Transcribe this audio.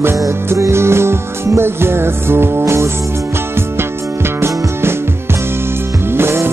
Μέτριου μεγέθους. Με